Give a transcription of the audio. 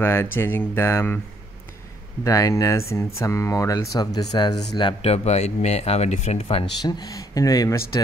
Changing the brightness in some models of this Asus laptop, it may have a different function. Anyway, you must